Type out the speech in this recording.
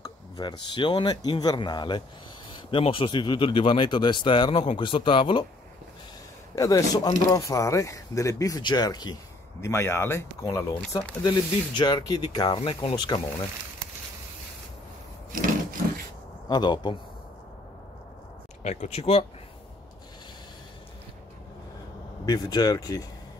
Versione invernale. Abbiamo sostituito il divanetto da esterno con questo tavolo e adesso andrò a fare delle beef jerky di maiale con la lonza e delle beef jerky di carne con lo scamone. A dopo. Eccoci qua. Beef jerky.